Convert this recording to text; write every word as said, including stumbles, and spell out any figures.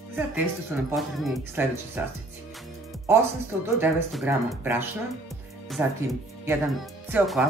Za testo su nam potrebni sledeći sastojci: osamsto do devetsto grama brašna, zatim jedan ceo kvasac.